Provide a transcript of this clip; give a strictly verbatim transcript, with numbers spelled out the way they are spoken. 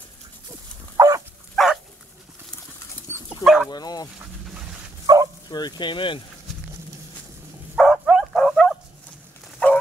That's where he went on. That's where he came in.